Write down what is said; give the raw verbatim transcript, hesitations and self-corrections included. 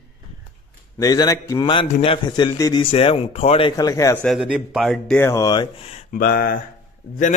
দেখিছেনে কিমান ধুনীয়া ফেচিলিটি দিছে। ওঠৰ তাৰিখলৈকে আছে। যদি বাৰ্থডে হয় বা যেনে।